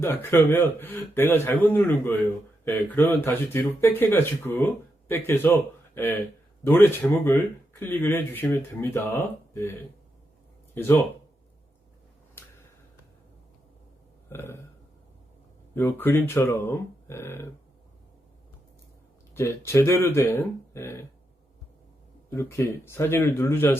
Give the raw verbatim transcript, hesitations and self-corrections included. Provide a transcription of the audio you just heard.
그러면 내가 잘못 누른 거예요. 예, 그러면 다시 뒤로 백해가지고 백해서 예, 노래 제목을 클릭을 해주시면 됩니다. 네. 그래서 예, 요 그림처럼 예, 이제 제대로 된 예, 이렇게 사진을 누르지 않.